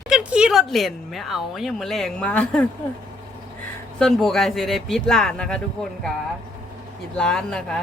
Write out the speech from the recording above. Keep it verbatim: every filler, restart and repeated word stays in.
กันขี่รถเล่นไม่เอายังมาแรงมา ส่วนโบกายเสได้ปิดร้านนะคะ ทุกคนค่ะ ปิดร้านนะคะ